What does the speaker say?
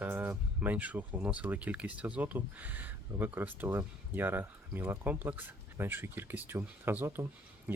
Меншу вносили кількість азоту, використали Яра Міла Комплекс меншою кількістю азоту.